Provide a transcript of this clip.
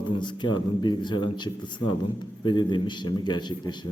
Aldığınız kağıdın bilgisayardan çıktısını alın ve dediğim işlemi gerçekleştirin.